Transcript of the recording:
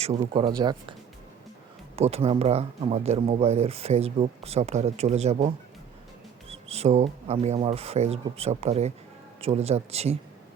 শুরু করা যাক। প্রথমে আমরা আমাদের মোবাইলের ফেসবুক সফটওয়্যারে চলে যাব। সো আমি আমার ফেসবুক সফটওয়্যারে চলে যাচ্ছি।